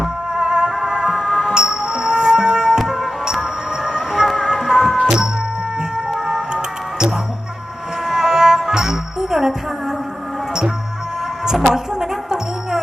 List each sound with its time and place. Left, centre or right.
0.0 s music: right
1.3 s music: centre
1.5 s music: right
6.2 s music: right
8.0 s music: centre
11.4 s music: centre